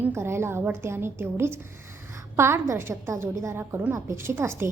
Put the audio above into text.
करायला आवडते आणि तेवढीच पारदर्शकता जोडीदाराकडून अपेक्षित असते.